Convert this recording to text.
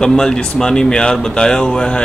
मुकम्मल जिस्मानी मेयार बताया हुआ है।